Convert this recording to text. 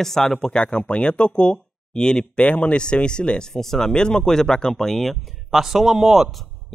Porque a campainha tocou e ele permaneceu em silêncio. Funciona a mesma coisa para a campainha. Passou uma moto.